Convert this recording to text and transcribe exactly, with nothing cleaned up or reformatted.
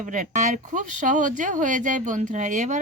আর খুব সহজে হয়ে যায় বন্ধুরা। এবার।